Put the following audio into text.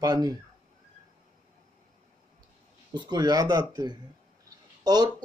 पानी उसको याद आते हैं और।